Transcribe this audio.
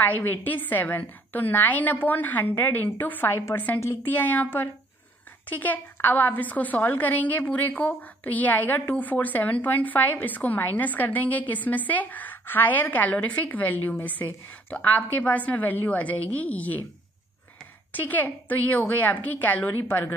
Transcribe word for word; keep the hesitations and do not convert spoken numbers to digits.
Five eighty seven. तो nine upon hundred into five percent लिख दिया यहाँ पर, ठीक है। अब आप इसको सॉल्व करेंगे पूरे को तो ये आएगा two four seven point five. इसको माइनस कर देंगे किस में से, higher calorific value में से, तो आपके पास में वैल्यू आ जाएगी ये, ठीक है। तो ये हो गई आपकी कैलोरी पर।